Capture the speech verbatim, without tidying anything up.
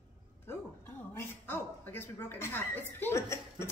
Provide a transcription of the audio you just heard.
Ooh. Oh, I, oh, I guess we broke it in half. It's pink.